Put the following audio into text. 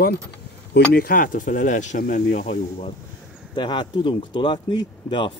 Van, hogy még hátrafele lehessen menni a hajóval. Tehát tudunk tolatni, de a